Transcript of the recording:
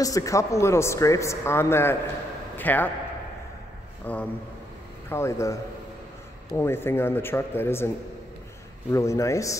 Just a couple little scrapes on that cap. Probably the only thing on the truck that isn't really nice.